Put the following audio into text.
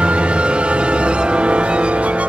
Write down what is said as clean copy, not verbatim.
(no speech)